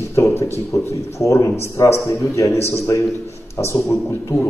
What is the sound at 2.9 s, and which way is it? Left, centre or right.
Speech, left.